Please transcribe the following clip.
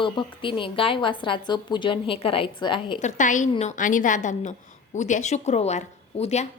भक्तीने गाय वासराचं पूजन हे करायचं आहे. तर ताईंनो आणि दादांनो, उद्या शुक्रवार, उद्या.